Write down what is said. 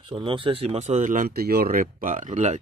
So, no sé si más adelante yo